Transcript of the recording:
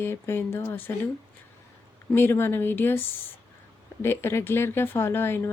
అయిపోయిందో అసలు. మీరు మన వీడియోస్ రెగ్యులర్గా ఫాలో అయిన.